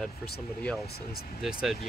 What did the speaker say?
for somebody else, and they said, you